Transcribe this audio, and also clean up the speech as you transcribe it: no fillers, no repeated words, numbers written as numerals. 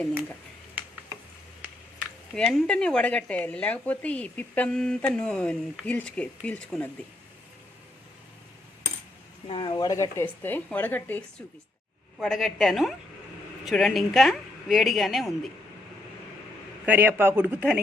ఇంకా వెంటనే వడగట్టేయాలి, లేకపోతే ఈ పిప్పంతా పీల్చుకున్నది. నా వడగట్టేసి చూపిస్తాను. వడగట్టాను చూడండి, ఇంకా వేడిగానే ఉంది. కరివేపాకు ఉడుకుతానే.